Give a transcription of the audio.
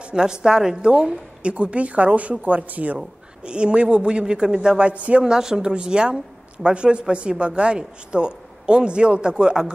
Наш старый дом и купить хорошую квартиру. И мы его будем рекомендовать всем нашим друзьям. Большое спасибо Гарри, что он сделал такой огромный.